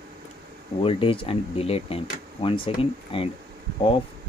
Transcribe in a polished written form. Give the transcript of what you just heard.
Voltage and delay time 1 second and off.